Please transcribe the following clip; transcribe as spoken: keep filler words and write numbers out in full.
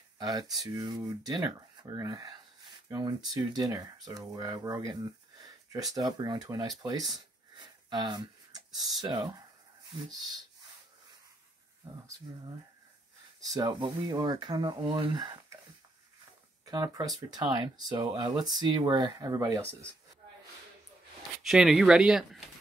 Uh, to dinner. We're gonna go into dinner. So uh, we're all getting dressed up. We're going to a nice place. Um, so, this, oh, so, but we are kinda on, kinda pressed for time. So uh, let's see where everybody else is. Shane, are you ready yet?